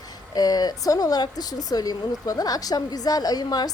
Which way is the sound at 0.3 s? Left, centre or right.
Left.